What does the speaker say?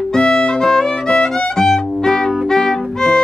(no speech)